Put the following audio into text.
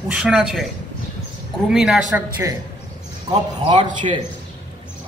ઉષ્ણ છે, કૃમિનાશક છે, કફહર છે.